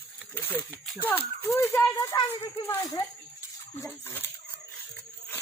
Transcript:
চ, তুই জায়গাটা আমি দেখি মাছ ধরে। যা।